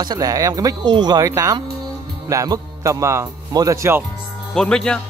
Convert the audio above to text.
Sẽ để em cái mic UG8 để mức tầm 1 giờ chiều vô mic nhá.